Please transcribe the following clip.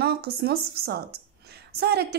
ناقص نصف صاد. صارت.